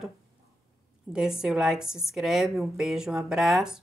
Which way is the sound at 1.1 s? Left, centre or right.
Centre.